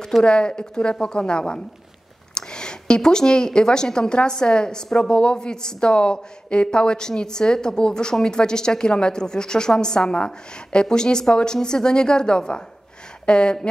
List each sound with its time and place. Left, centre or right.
0.2 s a woman's voice: left